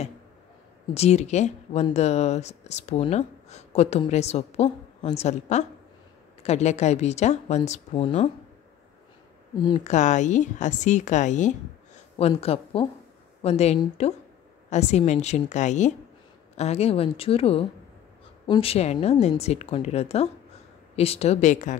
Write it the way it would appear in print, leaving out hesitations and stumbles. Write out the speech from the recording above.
ಜೀರಿಗೆ 1 ಸ್ಪೂನು, ಕೊತ್ತಂಬರಿ ಸೊಪ್ಪು ಒಂದು ಸ್ವಲ್ಪ, ಕಡಲೆಕಾಯಿ ಬೀಜ 1 ಸ್ಪೂನು, ಕಾಯಿ ಹಸಿಕಾಯಿ 1 ಕಪ್ಪು, ಒಂದು 8 ಹಸಿಮೆಣ್ಸಿನ್ಕಾಯಿ, ಹಾಗೆ ಒಂಚೂರು ಹುಣಸೆಹಣ್ಣು ನೆನೆಸಿಟ್ಕೊಂಡಿರೋದು ಇಷ್ಟು ಬೇಕಾಗುತ್ತೆ.